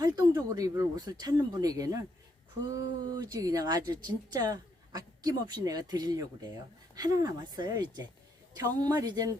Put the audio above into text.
활동적으로 입을 옷을 찾는 분에게는 굳이 그냥 아주 진짜 아낌없이 내가 드리려고 그래요. 하나 남았어요, 이제. 정말 이제는.